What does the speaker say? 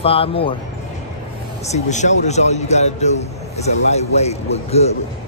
5 more. See, with shoulders, all you got to do is a lightweight with good.